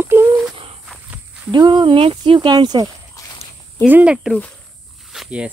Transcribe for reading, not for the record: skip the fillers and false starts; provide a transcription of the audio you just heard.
Dew makes you cancer. Isn't that true? Yes.